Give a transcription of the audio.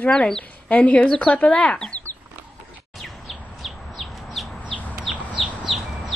Running. And here's a clip of that.